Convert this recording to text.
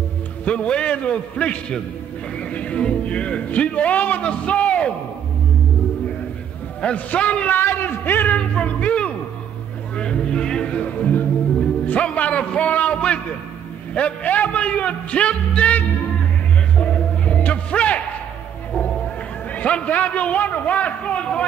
When waves of affliction sweep over the soul and sunlight is hidden from view, somebody will fall out with you. If ever you're tempted to fret, sometimes you wonder why so-and-so.